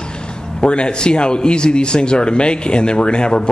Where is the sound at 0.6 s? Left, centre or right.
Left.